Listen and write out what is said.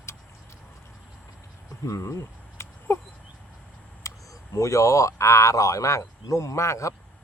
หมูยออร่อยมาก นุ่มมากครับ